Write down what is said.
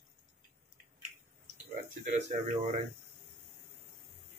अच्छी तरह से अभी हो रहा है।